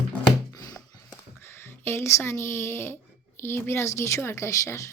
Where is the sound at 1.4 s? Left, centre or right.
Left.